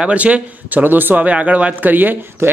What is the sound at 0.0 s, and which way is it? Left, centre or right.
Speech, right.